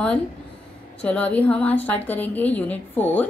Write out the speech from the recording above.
चलो, अभी हम आज स्टार्ट करेंगे यूनिट 4।